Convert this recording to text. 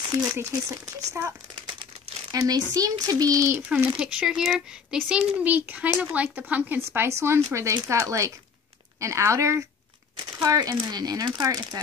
See what they taste like. Please stop. And they seem to be, from the picture here, they seem to be kind of like the pumpkin spice ones where they've got like an outer part and then an inner part, if that